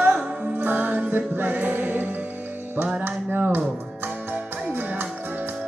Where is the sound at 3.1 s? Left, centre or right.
Right.